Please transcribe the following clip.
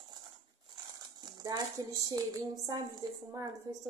Dá aquele cheirinho, sabe, de defumado, faz